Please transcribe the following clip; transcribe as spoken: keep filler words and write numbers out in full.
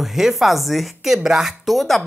Refazer, quebrar toda a